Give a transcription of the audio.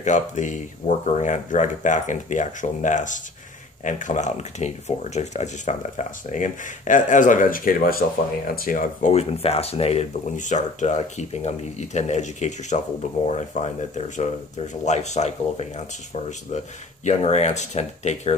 Up the worker ant, drag it back into the actual nest, and come out and continue to forage. I just found that fascinating. And as I've educated myself on ants, you know, I've always been fascinated, but when you start keeping them, you tend to educate yourself a little bit more. And I find that there's a life cycle of ants as far as the younger ants tend to take care of